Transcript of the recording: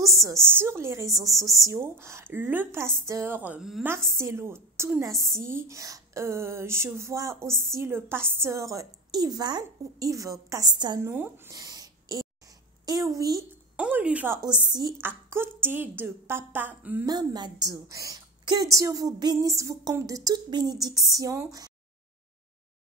Sur les réseaux sociaux, le pasteur Marcelo Tunasi, je vois aussi le pasteur Ivan ou Yves Castano. Et oui, on lui va aussi à côté de Papa Mamadou. Que Dieu vous bénisse, vous comble de toute bénédiction.